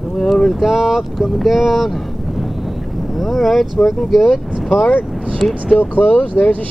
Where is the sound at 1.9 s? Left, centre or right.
Centre.